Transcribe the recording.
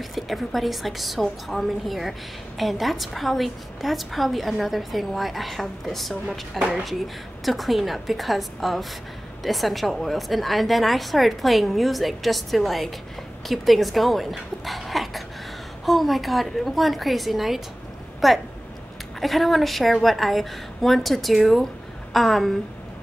Everybody's like so calm in here, and that's probably another thing why I have this so much energy to clean up, because of the essential oils. And then I started playing music just to like keep things going. What the heck? Oh my god, one crazy night. But I kind of want to share what I want to do.